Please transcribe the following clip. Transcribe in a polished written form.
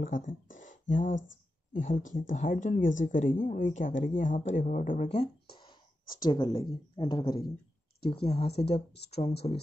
हल्का था, यहाँ हल्की है, तो हाइड्रोजन गैस जो करेगी वो क्या करेगी, यहाँ पर एवेपोरेटर के स्टे कर लेगी, एंटर करेगी, क्योंकि यहाँ से जब स्ट्रॉन्ग सॉल्यूशन।